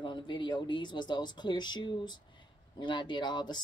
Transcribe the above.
On the video, these was those clear shoes, and I did all the